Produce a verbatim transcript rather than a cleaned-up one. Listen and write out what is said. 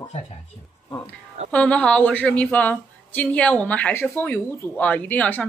夏天去。嗯，朋友们好，我是蜜蜂。今天我们还是风雨无阻啊，一定要上。